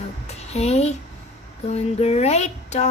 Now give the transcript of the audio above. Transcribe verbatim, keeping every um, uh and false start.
Okay, going great.